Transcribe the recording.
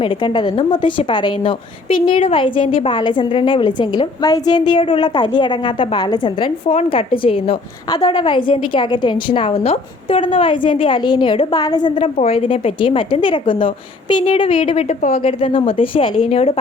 എടുക്കേണ്ടതെന്നും മുത്തശ്ശി പറയുന്നു. പിന്നീട് വൈജയന്തി ബാലചന്ദ്രനെ വിളിച്ചെങ്കിലും വൈജയന്തിയോടുള്ള കലിയടങ്ങാത്ത ബാലചന്ദ്രൻ ഫോൺ കട്ട് ചെയ്യുന്നു. അതോടെ വൈജയന്തിക്കാകെ ടെൻഷനാവുന്നു. തുടർന്ന് വൈജയന്തി അലീനയോട് ബാലചന്ദ്രൻ പോയതിനെ പറ്റിയും മറ്റും തിരക്കുന്നു. പിന്നീട് വീട് വിട്ടു പോകരുതെന്ന് മുത്തശ്ശി അലീനയോട്